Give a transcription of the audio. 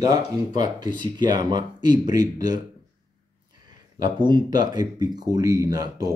Infatti si chiama Hybrid. La punta è piccolina,